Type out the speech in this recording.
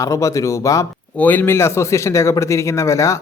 60 രൂപ. Oil mill association രേഖപ്പെടുത്തിയിരിക്കുന്ന വില.